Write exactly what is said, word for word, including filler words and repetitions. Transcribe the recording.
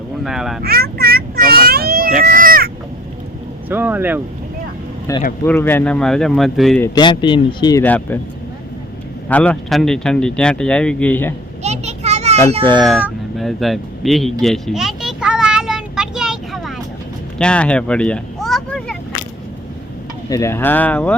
ઉનાળાના ચોમાસાના ઠેકાણા. શું લેવું? પૂર્વેન અમારે છે મધુરી ટેટીની શીર આપે. હાલો, ઠંડી ઠંડી ટેટી આવી ગઈ છે. કલ્પેશ ને બધા બેસી ગયા છે. ક્યાં હે પડ્યા? એટલે હા હો.